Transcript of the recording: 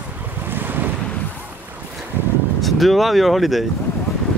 So do you love your holiday?